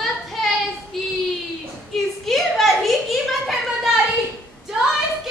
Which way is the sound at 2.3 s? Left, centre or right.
Centre.